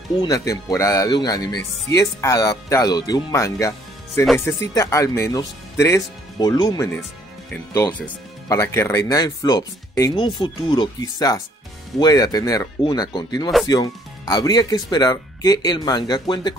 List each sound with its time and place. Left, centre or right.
0.2 s speech: centre